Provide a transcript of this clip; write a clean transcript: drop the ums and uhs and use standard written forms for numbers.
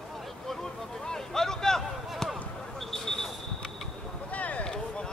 Vai Luca!